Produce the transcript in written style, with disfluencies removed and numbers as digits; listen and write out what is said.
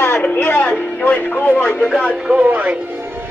Yes, to His glory, to God's glory.